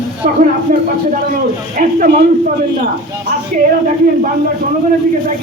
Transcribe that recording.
তখন আপনার পাশে দাঁড়ানোর একটা মানুষ পাবেন না। আজকে এরা দেখেন বাংলার জনগণের দিকে।